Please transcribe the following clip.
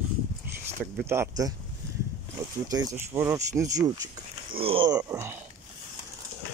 Jest tak wytarte. A tutaj zeszłoroczny zrzucik.